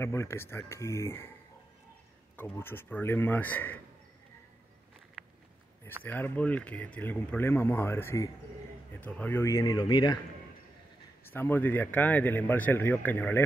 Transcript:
Árbol que está aquí con muchos problemas. Este árbol que tiene algún problema, vamos a ver si el doctor Fabio viene y lo mira. Estamos desde acá, desde el embalse del río Cañaveralejo.